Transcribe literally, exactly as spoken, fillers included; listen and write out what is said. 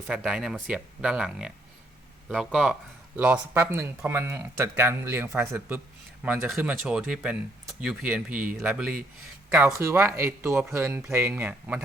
แฟลชไดรฟ์เนี่ยมาเสียบด้านหลังเนี่ย แล้วก็รอสักแป๊บหนึ่งพอมันจัดการเรียงไฟล์เสร็จปุ๊บ มันจะขึ้นมาโชว์ที่เป็น U P N P Library กล่าวคือว่าไอตัวเพลินเพลงเนี่ยมัน